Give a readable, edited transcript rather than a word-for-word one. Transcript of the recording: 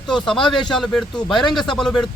సమావేశాలు పెడుతూ, బహిరంగ సభలు పెడుతూ.